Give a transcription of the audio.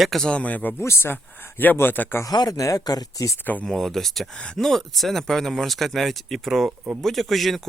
Як казала моя бабуся, я була така гарна, як артистка в молодості. Ну, це, напевно, можна сказати навіть і про будь-яку жінку.